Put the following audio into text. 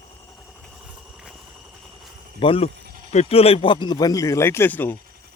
బండ్లు పెట్రోల్ అయిపోతుంది, బండ్లు లైట్లు వేసినాం.